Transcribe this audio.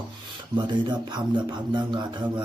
ꯃꯗꯩꯗ ꯐꯝꯅ ꯐꯝꯅ ꯉꯥꯊ꯫